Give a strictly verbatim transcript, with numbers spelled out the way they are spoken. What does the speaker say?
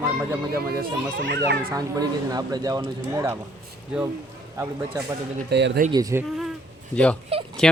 મજા મજામાં જશે. મસ્ત મજાની સાંજ પડી ગઈ છે ને આપણે જવાનું છે મેળામાં. જો, આપણી બચ્ચા પાર્ટી બધી તૈયાર થઈ ગઈ છે. જો. કેમ?